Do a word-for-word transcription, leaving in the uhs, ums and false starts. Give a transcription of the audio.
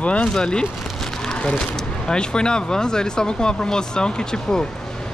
Vans ali. Pera. A gente foi na Vans, aí eles estavam com uma promoção que, tipo,